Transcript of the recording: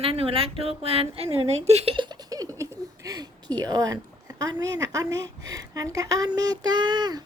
หนูรักทุกวันหนูนึกที่ ขี้อ่อนอ้อนแม่นะอ้อนแม่อันก็อ้อนแม่จ้า